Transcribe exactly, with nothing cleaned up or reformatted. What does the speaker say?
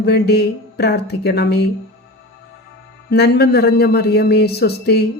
വേണ്ടി പ്രാർത്ഥിക്കണമേ. നന്മ നിറഞ്ഞ മറിയമേ സ്വസ്തി.